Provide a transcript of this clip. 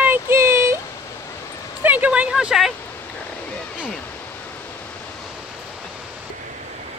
Stanky. Stinky Winky, huh, Shay? Damn.